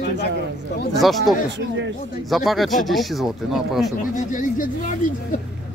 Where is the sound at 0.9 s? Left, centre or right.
Centre.